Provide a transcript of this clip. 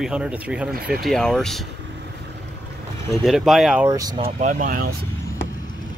300 to 350 hours. They did it by hours, not by miles.